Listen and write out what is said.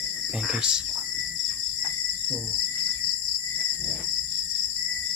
Ayan guys. So,